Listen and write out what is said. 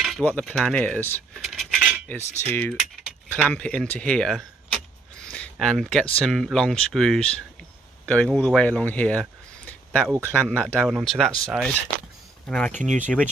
What the plan is, is to clamp it into here and get some long screws going all the way along here. That will clamp that down onto that side, and then I can use the original.